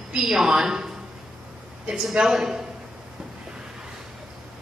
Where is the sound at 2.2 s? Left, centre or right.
Centre.